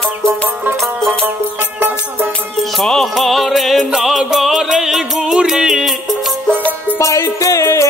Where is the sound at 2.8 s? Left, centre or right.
Centre.